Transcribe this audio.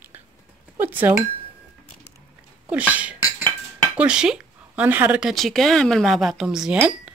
والثوم، كلشي. غنحرك هادشي كامل مع بعضو مزيان.